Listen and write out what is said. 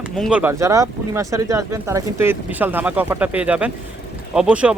মঙ্গলবার। যারা পূর্ণিমা শাড়িতে আসবেন তারা কিন্তু এই বিশাল ধামাকা অফারটা পেয়ে যাবেন অবশ্যই।